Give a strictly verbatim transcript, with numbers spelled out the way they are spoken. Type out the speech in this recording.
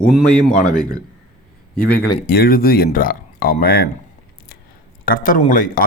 உண்மையும் ஆனவைகள். இவைகளை எழுது என்றார். ஆமென். கர்த்தர் உங்களை.